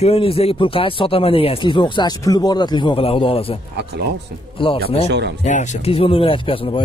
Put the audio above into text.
Ko'nglingizdagi pul qaysi sotaman degan. Telefon qilsa, shu puli borda telefon qiladi, xudo xohlasa. Ha, qilaversin. Qilaversin. Gaplashaveramiz. Yaxshi. Telefon nomeri aytib bersin.